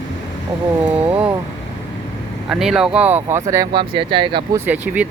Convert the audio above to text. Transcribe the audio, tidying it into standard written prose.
โอ้โห อันนี้เราก็ขอแสดงความเสียใจกับผู้เสียชีวิต